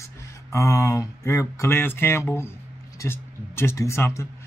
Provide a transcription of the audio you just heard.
Calais Campbell, just do something.